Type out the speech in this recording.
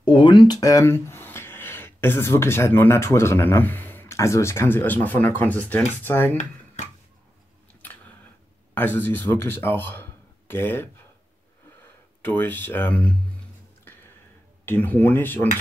Und es ist wirklich halt nur Natur drin, ne? Also ich kann sie euch mal von der Konsistenz zeigen. Also sie ist wirklich auch gelb durch den Honig und